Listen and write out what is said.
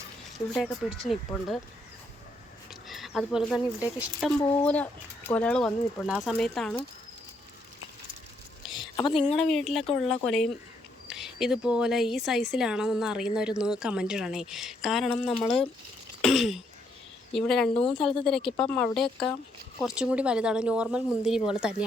ഇവിടെയൊക്കെ പിടിച്ച് നിൽപ്പുണ്ട്. അതുപോലെ തന്നെ ഇവിടെയൊക്കെ ഇഷ്ടം പോലെ കൊലകൾ വന്ന് നിൽപ്പുണ്ട് ആ സമയത്താണ്. അപ്പം നിങ്ങളുടെ വീട്ടിലൊക്കെ ഉള്ള കൊലയും ഇതുപോലെ ഈ സൈസിലാണോന്നൊന്ന് അറിയുന്നവരൊന്ന് കമൻറ്റ് ഇടണേ. കാരണം നമ്മൾ ഇവിടെ 2-3 സ്ഥലത്ത് തിരക്കിയപ്പം അവിടെയൊക്കെ കുറച്ചും കൂടി വലുതാണ്, നോർമൽ മുന്തിരി പോലെ തന്നെയാണ്.